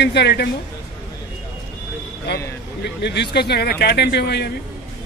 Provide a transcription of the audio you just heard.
Sir ఏటీఎంలో మీరు తీసుకొస్తున్నారు కదా, కేటాయింపు ఏమయ్యావి?